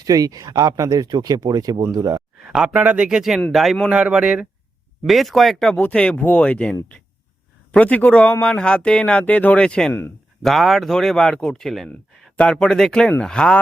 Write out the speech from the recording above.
নিশ্চয়ই আপনাদের চোখে পড়েছে বন্ধুরা। আপনারা দেখেছেন ডায়মন্ড হারবারের বেশ কয়েকটা বুথে ভুয়ো এজেন্ট। প্রতিকুর রহমান হাতে নাতে ধরেছেন, ঘাড় ধরে বার করছিলেন। তারপরে দেখলেন হাত।